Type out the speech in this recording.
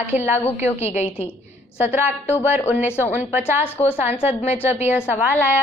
आखिर लागू क्यों की गई थी? 17 अक्टूबर 1949 को संसद में जब यह सवाल आया।